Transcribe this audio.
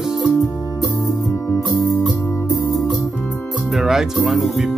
The right one will be